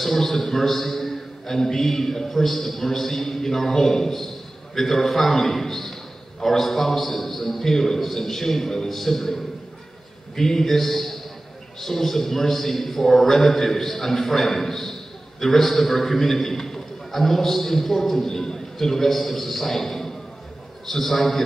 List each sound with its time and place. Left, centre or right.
0.0 s a man's voice: centre